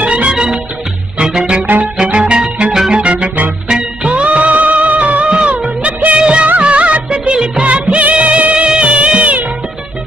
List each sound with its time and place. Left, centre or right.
0.0 s music: right
2.9 s music: right
6.1 s music of bollywood: right
8.6 s music: right